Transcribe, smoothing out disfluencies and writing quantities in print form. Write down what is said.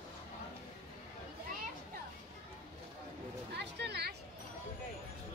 আসতো না।